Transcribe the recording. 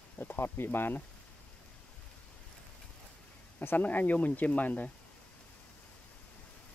ថតវាបានណា។ អាសត្វហ្នឹងអាចយកមកចិញ្ចឹមបានដែរ។